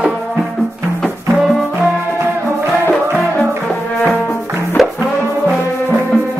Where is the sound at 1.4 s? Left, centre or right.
Centre.